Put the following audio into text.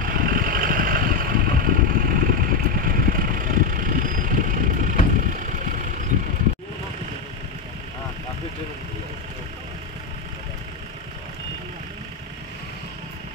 हाँ, काफी ट्रेन।